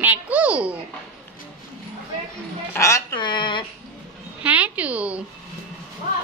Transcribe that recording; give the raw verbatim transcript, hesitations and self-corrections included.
McHugh. হ্যাঁ তো।